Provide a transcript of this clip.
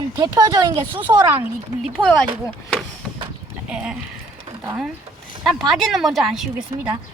대표적인 게 수소랑 리포여가지고 예, 일단 바지는 먼저 안 씌우겠습니다.